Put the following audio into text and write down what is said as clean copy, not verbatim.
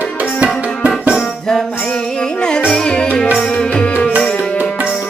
సిద్ధమైనది.